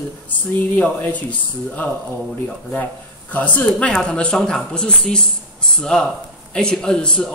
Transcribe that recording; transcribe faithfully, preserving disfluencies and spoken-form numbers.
C 六 H 十二 O 六，对不对？可是麦芽糖的双糖不是 C 十二 H 二十四。